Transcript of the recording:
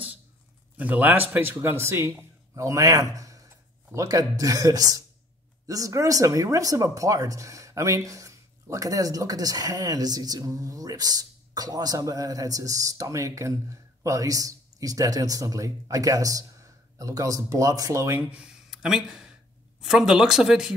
And the last page we're going to see, oh man, look at this. This is gruesome. He rips him apart. I mean, look at this. Look at his hand. It rips, claws up at his stomach, and well, he's dead instantly, I guess. And look at the blood flowing. I mean, from the looks of it, he